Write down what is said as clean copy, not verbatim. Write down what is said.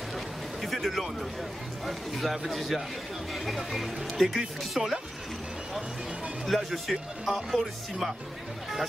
Qui vient de Londres. Vous avez déjà les griffes qui sont là. Là, je suis à Orsima, la